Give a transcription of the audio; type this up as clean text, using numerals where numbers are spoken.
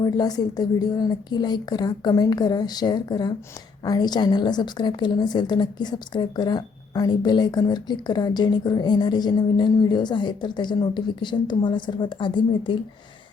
आवडला असेल तर व्हिडिओला नक्की लाईक करा, कमेंट करा, शेअर करा आणि चॅनलला सबस्क्राईब केलं नसेल तर नक्की सबस्क्राईब करा आणि बेल आयकॉनवर क्लिक करा, जेणेकरून येणारे जे नवीन नवीन व्हिडिओज आहेत तर त्याचे नोटिफिकेशन तुम्हाला सर्वात आधी मिळतील.